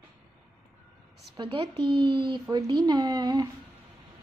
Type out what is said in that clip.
Spaghetti for dinner.